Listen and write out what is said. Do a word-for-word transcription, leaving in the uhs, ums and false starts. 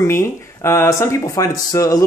Me, uh, some people find it so, a little